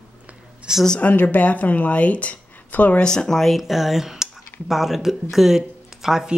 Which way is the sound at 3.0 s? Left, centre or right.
Centre.